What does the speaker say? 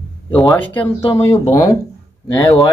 Eu acho que é um tamanho bom, né? Eu